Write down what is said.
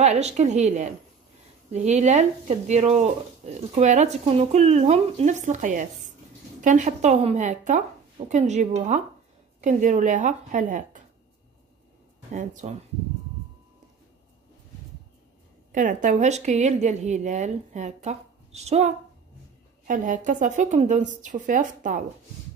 على شكل هلال. الهلال كديروا الكويرات يكونوا كلهم نفس القياس، كنحطوهم هكا وكنجيبوها كنديروا ليها بحال هكا. هانتوما كنعطيوها شكيل ديال الهلال هكا، شفتوها بحال هكا صافي. كنبداو نستفوا فيها في الطاوه.